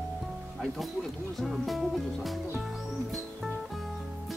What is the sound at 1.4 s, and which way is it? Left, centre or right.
Speech, centre.